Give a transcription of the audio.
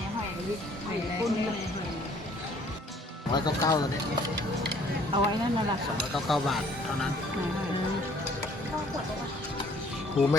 หอย หอย ปุ้น 299ตอนนี้ เอาไว้นั่นน่ะล่ะ 299 บาทเท่านั้น ไหนหอย กูไม่